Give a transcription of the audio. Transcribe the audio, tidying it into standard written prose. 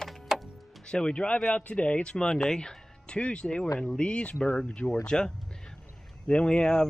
So we drive out today. It's Monday. Tuesday, we're in Leesburg, Georgia. Then we have